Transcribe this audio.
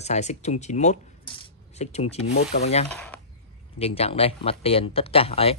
Xài xích chung 91, xích chung 91 các bác nhá. Tình trạng đây, mặt tiền tất cả ấy.